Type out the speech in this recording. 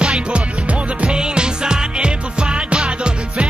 Piper. All the pain inside amplified by the fact.